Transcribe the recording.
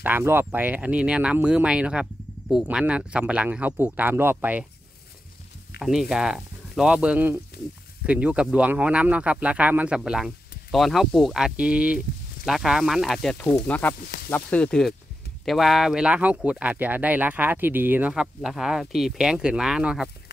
ตามรอบไป อันนี้แนะนำมือใหม่เนาะครับ ปลูกมันนะสำปะหลัง เฮาปลูกตามรอบไป อันนี้ก็รอเบิ่งขึ้นอยู่กับดวงเฮานำเนาะครับ ราคามันสำปะหลัง ตอนเฮาปลูกอาจจะราคามันอาจจะถูกเนาะครับ รับซื้อถูก แต่ว่าเวลาเฮาขุดอาจจะได้ราคาที่ดีเนาะครับ ราคาที่แพงขึ้นมาเนาะครับ